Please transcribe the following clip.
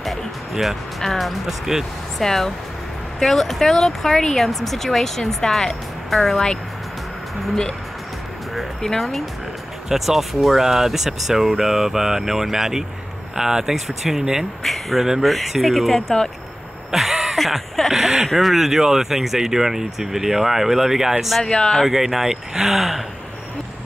Betty. Yeah. That's good. So throw a little party on some situations that are like, bleh. You know what I mean? That's all for this episode of Knowing Maddie. Thanks for tuning in. Remember to take a TED Talk. Remember to do all the things that you do on a YouTube video. All right, we love you guys. Love y'all. Have a great night.